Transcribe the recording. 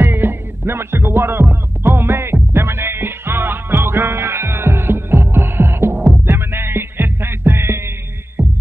Lemon sugar water, homemade lemonade, so good. Lemonade, it's tasty.